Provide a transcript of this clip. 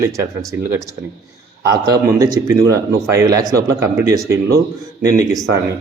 ఇచ్చారు ఫ్రెండ్స్ ఇల్లు కట్టించుకొని. ఆ అక్క ముందే చెప్పింది కూడా, నువ్వు 5 lakhs లోపల కంప్లీట్ చేసుకో ఇల్లు, నేను నీకు ఇస్తానని.